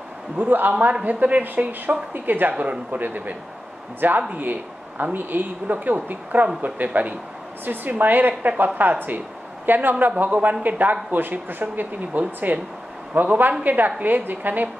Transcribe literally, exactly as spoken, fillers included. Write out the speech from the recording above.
গুরু আমার ভেতরের সেই শক্তিকে জাগরণ করে দেবেন, যা দিয়ে আমি এইগুলোকে অতিক্রম করতে পারি। শ্রী শ্রী মায়ের একটা কথা আছে, কেন আমরা ভগবানকে ডাকবো সেই প্রসঙ্গে তিনি বলছেন, ভগবানকে ডাকলে যেখানে